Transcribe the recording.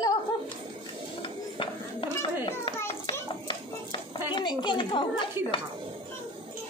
କେନେ, କେନେ ଖାଉ? ରଖିଦେବା।